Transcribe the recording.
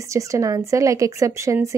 Just an answer like exceptions.